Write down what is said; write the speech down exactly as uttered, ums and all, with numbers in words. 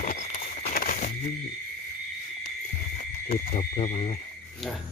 Tiếp tục các bạn ơi.